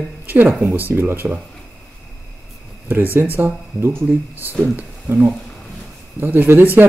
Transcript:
Ce era combustibilul acela? Prezența Duhului Sfânt în om. Da? Deci vedeți iar.